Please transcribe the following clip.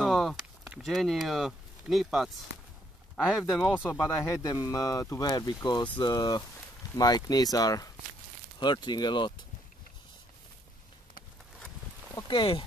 Jenny knee pads. I have them also, but I hate them to wear because my knees are hurting a lot. Okay.